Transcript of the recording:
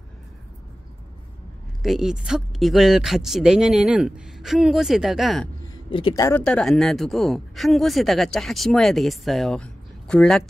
이걸 같이 내년에는 한 곳에다가 이렇게 따로따로 안 놔두고 한 곳에다가 쫙 심어야 되겠어요. 군락.